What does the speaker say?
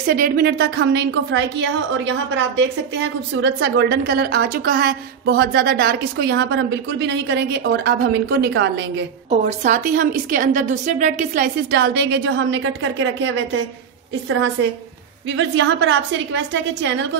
से 1.5 मिनट तक हमने इनको फ्राई किया है और यहाँ पर आप देख सकते हैं खूबसूरत सा गोल्डन कलर आ चुका है। बहुत ज़्यादा डार्क इसको यहाँ पर हम बिल्कुल भी नहीं करेंगे और अब हम इनको निकाल लेंगे। और साथ ही हम इसके अंदर दूसरे ब्रेड के स्लाइसेस डाल देंगे जो हमने कट करके रखे हुए थे इस तरह से। व्यूअर्स, यहाँ पर आपसे रिक्वेस्ट है कि चैनल को